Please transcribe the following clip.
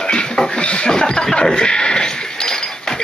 はい。